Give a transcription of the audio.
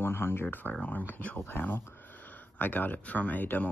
100 fire alarm control panel. I got it from a demo.